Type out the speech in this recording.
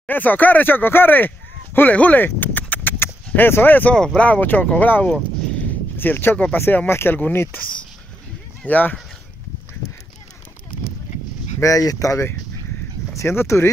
Eso, corre, Choco, corre. Jule, jule. Eso, eso. Bravo, Choco, bravo. Si el Choco pasea más que algunitos. Ya. Ve, ahí está, ve. Haciendo turismo.